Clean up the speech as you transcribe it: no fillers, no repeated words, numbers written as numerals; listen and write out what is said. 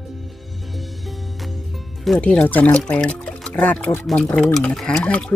เพื่อที่เราจะนำไปราดรดบำรุงนะคะให้พื